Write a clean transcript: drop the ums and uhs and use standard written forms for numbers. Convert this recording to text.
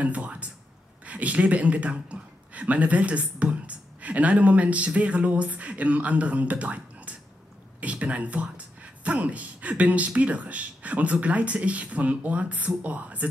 Ein Wort. Ich lebe in Gedanken. Meine Welt ist bunt. In einem Moment schwerelos, im anderen bedeutend. Ich bin ein Wort. Fang mich, bin spielerisch. Und so gleite ich von Ohr zu Ohr.